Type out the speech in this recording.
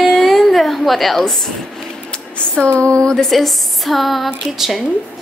And what else? So this is kitchen.